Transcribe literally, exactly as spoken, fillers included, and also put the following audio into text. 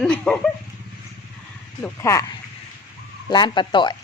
ลูกค่ะ ร้านปะต่อย.